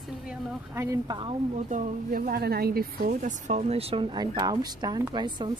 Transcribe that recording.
Wir noch einen Baum, oder wir waren eigentlich froh, dass vorne schon ein Baum stand, weil sonst